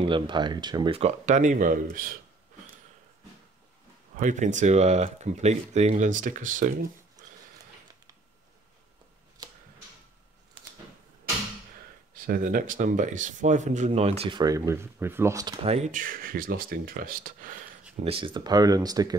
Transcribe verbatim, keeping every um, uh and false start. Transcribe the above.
England page, and we've got Danny Rose. Hoping to uh, complete the England stickers soon. So the next number is five hundred ninety-three, and we've, we've lost Paige. She's lost interest. And this is the Poland sticker.